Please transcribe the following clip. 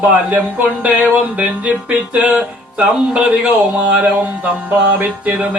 Balyam കൊണ്ടേവം രഞ്ജിപ്പിച്ച് Samprati കൗമാരവും സംപ്രാപിച്ചിതുമേ.